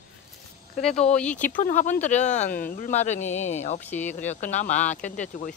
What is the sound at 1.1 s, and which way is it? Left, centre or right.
Speech, centre.